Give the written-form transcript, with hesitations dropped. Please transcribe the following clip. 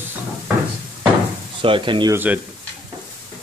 So I can use it.